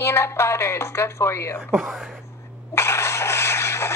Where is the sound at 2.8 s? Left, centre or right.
Left.